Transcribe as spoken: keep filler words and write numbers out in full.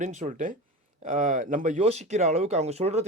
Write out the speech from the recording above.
அப்படின்னு சொல்லிட்டு ஆஹ், நம்ம யோசிக்கிற அளவுக்கு அவங்க சொல்கிறது.